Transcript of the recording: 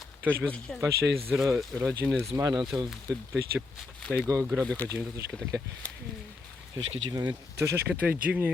Ktoś by z waszej rodziny zmarł, no to byście po jego grobie chodzili, to troszkę takie, troszkę dziwne. Troszeczkę tutaj dziwnie.